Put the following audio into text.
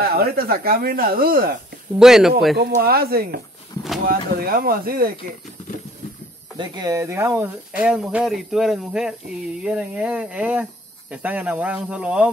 Ahorita sacame una duda. Bueno, pues. ¿Cómo hacen cuando, digamos así, de que, digamos, ella es mujer y tú eres mujer y vienen ellas, están enamoradas de un solo hombre?